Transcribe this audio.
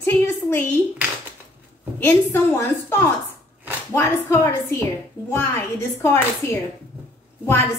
Continuously in someone's thoughts. Why this card is here? Why this card is here? Why this